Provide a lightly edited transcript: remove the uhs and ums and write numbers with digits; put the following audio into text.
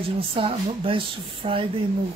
No Best Friday no.